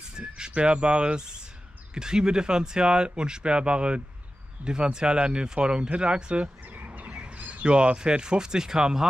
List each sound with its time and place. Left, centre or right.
0.2 s speech: right
4.6 s speech: right
4.9 s speech: centre
6.7 s bird: right; by 9.0 s centre